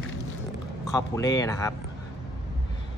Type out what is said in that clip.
ครอบพูเล่นะครับ